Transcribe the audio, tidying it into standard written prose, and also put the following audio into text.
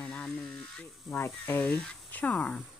And I mean it like a charm.